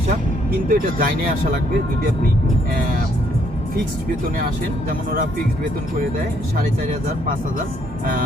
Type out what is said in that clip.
কিন্তু এটা জাইনে আসা লাগবে। যদি আপনি ফিক্সড বেতনে আসেন, যেমন ওরা ফিক্সড বেতন করে দেয় 4,500, 5,000।